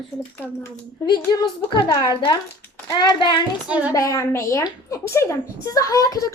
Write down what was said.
Şöyle bir tane alayım. Videomuz bu kadardı. Eğer beğendiyseniz beğenmeyi. Bir şey diyeceğim. Siz de hayal kırıklığı.